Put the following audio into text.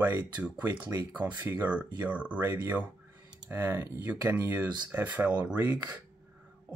Way to quickly configure your radio. You can use FLRig.